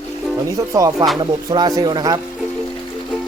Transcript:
ตอนนี้ทดสอบฝั่งระบบโซลาร์เซลล์นะครับ